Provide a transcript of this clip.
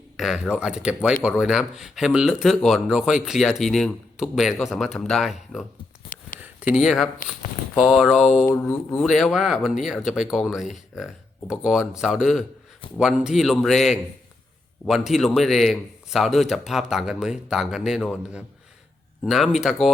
เราอาจจะเก็บไว้ก่อนโรยน้ำให้มันเลอะเทอะก่อนเราค่อยเคลียร์ทีนึงทุกแบรนด์ก็สามารถทำได้เนาะ ทีนี้ครับ พอเรารู้แล้วว่าวันนี้เราจะไปกองไหน อุปกรณ์ sounder วันที่ลมแรง วันที่ลมไม่แรง sounder จับภาพต่างกันไหมต่างกันแน่นอนนะครับ น้ำมีตะกอน